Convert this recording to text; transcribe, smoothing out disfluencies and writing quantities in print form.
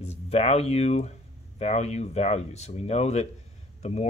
Is value, value, value. So we know that the more